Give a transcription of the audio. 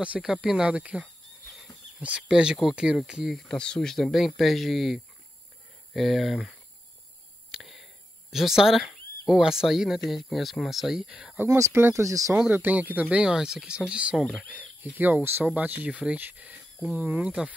Para ser capinado aqui, ó. Esse pé de coqueiro aqui que tá sujo também. Pé de jussara ou açaí, né? Tem gente que conhece como açaí. Algumas plantas de sombra eu tenho aqui também, ó. Essas aqui são de sombra. Aqui, ó, o sol bate de frente com muita